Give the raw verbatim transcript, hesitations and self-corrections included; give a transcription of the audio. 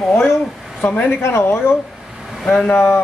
Oil, some any kind of oil, and uh,